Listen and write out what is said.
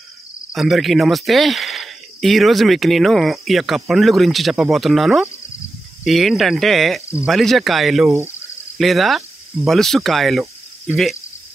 అందరికీ నమస్తే. ఈరోజు మీకు నేను ఈ యొక్క పండ్ల గురించి చెప్పబోతున్నాను. ఏంటంటే బలిజకాయలు లేదా బలుసు కాయలు ఇవే.